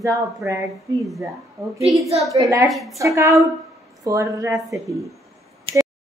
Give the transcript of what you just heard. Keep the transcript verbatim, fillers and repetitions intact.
Bread pizza. Okay, so Pizza bread pizza. let's check out for recipe.